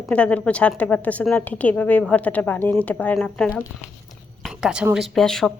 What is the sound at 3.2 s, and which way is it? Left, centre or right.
Speech, centre.